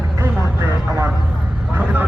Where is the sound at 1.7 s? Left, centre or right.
Right.